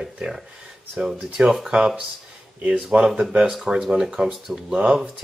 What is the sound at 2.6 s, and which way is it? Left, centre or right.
Speech, right.